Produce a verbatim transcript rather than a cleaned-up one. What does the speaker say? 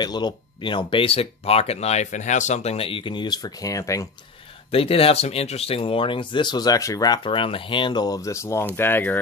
Little, you know, basic pocket knife, and have something that you can use for camping. They did have some interesting warnings. This was actually wrapped around the handle of this long dagger.